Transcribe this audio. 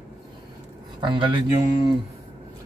Tanggalin yung